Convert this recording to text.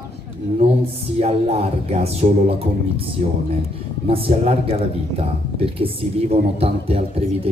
Non si allarga solo la cognizione, ma si allarga la vita, perché si vivono tante altre vite.